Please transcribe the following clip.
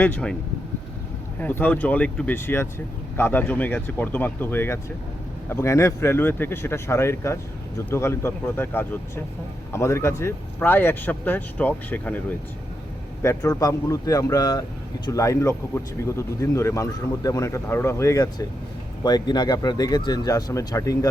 হয়নি, কোথাও জল একটু বেশি আছে, কাদা জমে গেছে, কর্দমাক্ত হয়ে গেছে এবং এনএফ রেলওয়ে থেকে সেটা সারাইয়ের কাজ, যুদ্ধকালীন তৎপরতায় কাজ হচ্ছে। আমাদের কাছে প্রায় এক সপ্তাহের স্টক সেখানে রয়েছে। পেট্রোল পাম্পগুলোতে আমরা কিছু লাইন লক্ষ্য করছি বিগত দুদিন ধরে। মানুষের মধ্যে এমন একটা ধারণা হয়ে গেছে, কয়েকদিন আগে আপনারা দেখেছেন যে আসামের ঝাটিঙ্গা।